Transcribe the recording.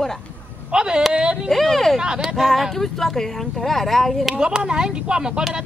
Obe ning'inyorete nabete Gaki bitu twakaira nkararagera. Igo bono aye nki kwamokorerete?